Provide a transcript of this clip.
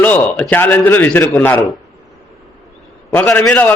ఛాలెంజ్లు విసురుకున్నారు. ఒకరి మీద.